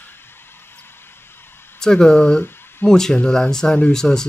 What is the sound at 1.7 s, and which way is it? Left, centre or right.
Speech, centre.